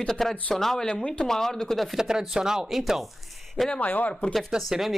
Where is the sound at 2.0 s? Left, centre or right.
Centre.